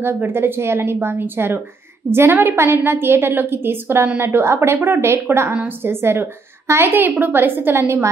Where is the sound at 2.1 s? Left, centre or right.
Right.